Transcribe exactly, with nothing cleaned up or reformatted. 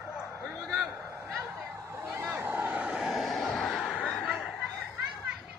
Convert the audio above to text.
Where do we go? Where do we go?